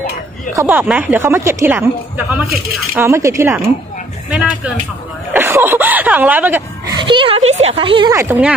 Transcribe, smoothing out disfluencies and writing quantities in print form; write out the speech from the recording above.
เขาบอกไหมเดี๋ยวเขามาเก็บทีหลัง เดี๋ยวเขามาเก็บทีหลัง อ๋อมาเก็บทีหลัง ไม่น่าเกิน200 200มาเก็บพี่คะพี่เสียค่าที่เท่าไหร่ตรงเนี้ย